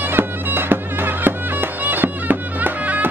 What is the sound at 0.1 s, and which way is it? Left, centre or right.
Music, right.